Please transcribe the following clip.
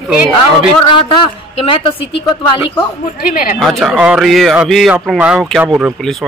तो और बोल रहा था कि मैं तो सिटी कोतवाली को मुट्ठी में रखा। अच्छा, और ये अभी आप लोग आए हो, क्या बोल रहे हैं पुलिस?